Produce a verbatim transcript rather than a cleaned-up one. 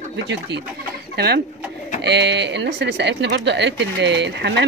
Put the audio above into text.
فيديو جديد. تمام. آه الناس اللي سألتني برضو قالت الحمام.